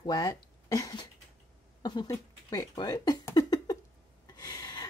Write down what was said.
Wet. I'm like, wait, what?